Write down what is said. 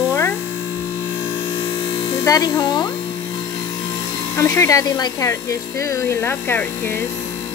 Is Daddy home? I'm sure Daddy like carrot juice too. He love carrot juice.